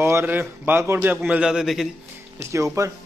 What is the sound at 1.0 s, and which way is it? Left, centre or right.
Speech, centre.